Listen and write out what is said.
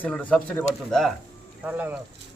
Cylinder subsidy పడుతుందా?